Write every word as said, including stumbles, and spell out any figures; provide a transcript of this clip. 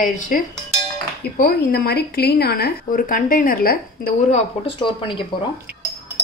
ஆயிடுச்சு. இப்போது இந்த மாதிரி க்ளீனான ஒரு கண்டெய்னரில் இந்த ஊறுகாவை போட்டு ஸ்டோர் பண்ணிக்க போகிறோம்.